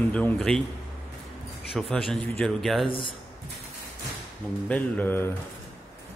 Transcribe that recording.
De Hongrie, chauffage individuel au gaz. Donc belle.